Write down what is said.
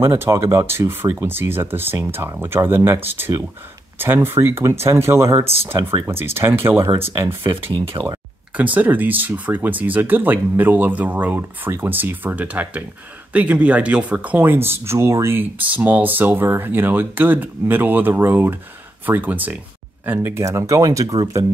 I'm going to talk about two frequencies at the same time, which are the next two. 10 kilohertz, 10 frequencies, 10 kilohertz, and 15 kilohertz. Consider these two frequencies a good like middle of the road frequency for detecting. They can be ideal for coins, jewelry, small silver, you know, a good middle of the road frequency. And again, I'm going to group the